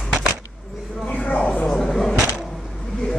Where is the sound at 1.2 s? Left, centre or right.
Left.